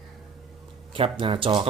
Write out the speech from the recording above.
แคปหน้าจอ